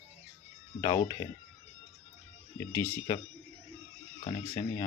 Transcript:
Doubt है, ये DC का कनेक्शन या।